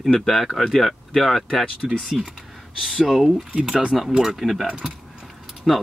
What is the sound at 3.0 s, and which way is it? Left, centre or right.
Speech, centre.